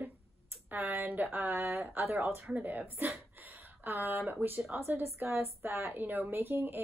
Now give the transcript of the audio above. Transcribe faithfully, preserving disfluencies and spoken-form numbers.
And uh, other alternatives. Um, we should also discuss that, you know, making a